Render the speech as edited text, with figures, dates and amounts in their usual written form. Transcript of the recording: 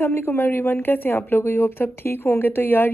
अस्सलाम वालेकुम एवरीवन, कैसे हैं आप लोग? I hope सब ठीक होंगे। तो यार।